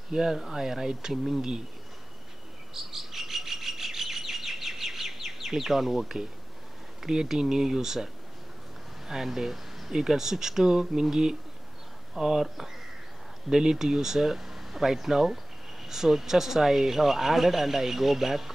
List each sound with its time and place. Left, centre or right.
0.1 s speech: right
2.7 s chirp: centre
7.1 s speech: centre
12.2 s speech: centre
13.5 s speech: right